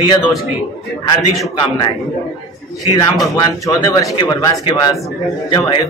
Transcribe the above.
भैया दूज की हार्दिक शुभकामनाएं। श्री राम भगवान 14 वर्ष के वनवास के बाद जब अयोध्या।